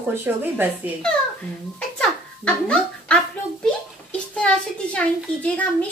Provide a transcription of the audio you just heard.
खुश हो गई बस यही। अच्छा, अब ना आप लोग भी इस तरह से डिजाइन कीजिएगा। अम्मी।